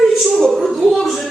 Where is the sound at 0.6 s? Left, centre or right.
Centre.